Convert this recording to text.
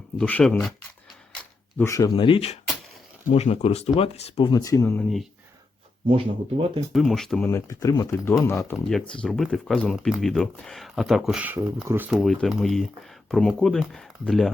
Душевна, душевна річ. Можна користуватись повноцінно на ній. Можна готувати. Ви можете мене підтримати донатом. Як це зробити, вказано під відео. А також використовуйте мої промокоди для